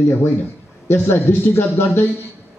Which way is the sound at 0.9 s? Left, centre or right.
Left.